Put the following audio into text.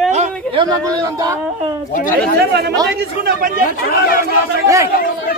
ఏం నాకు ఇదంతా?